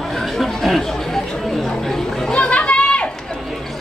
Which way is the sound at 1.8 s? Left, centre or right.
Centre.